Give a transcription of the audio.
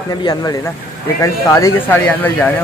जितने भी जानवर है ना, ये कल सारे के सारे जानवर जा रहे हैं।